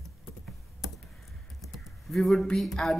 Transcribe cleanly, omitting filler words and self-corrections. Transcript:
We would be adding